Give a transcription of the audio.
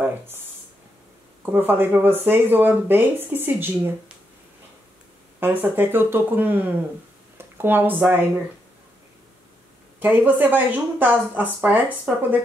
Partes. Como eu falei pra vocês, eu ando bem esquecidinha. Parece até que eu tô com Alzheimer. Que aí você vai juntar as partes pra poder